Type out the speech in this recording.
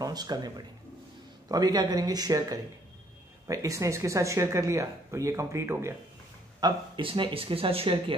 करने पड़ेंगे। तो अब ये क्या करेंगे, शेयर करेंगे। भाई इसने इसके साथ शेयर कर लिया तो ये कंप्लीट हो गया। अब इसने इसके साथ शेयर किया।